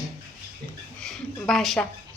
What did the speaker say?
भाषा.